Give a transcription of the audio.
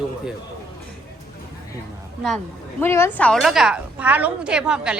กรุงเทพ นั่น มื้อนี้วันเสาร์แล้วก็พาลงกรุงเทพฯ พร้อมกัน